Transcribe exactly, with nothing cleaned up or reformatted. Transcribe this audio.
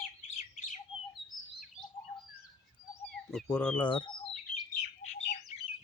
ওপরওয়ালার।